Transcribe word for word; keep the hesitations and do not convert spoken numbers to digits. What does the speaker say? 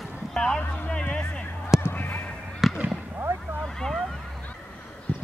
Հարությունյան, ես ենք։ Այ կարդա։